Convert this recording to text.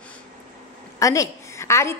અને આ રીતે.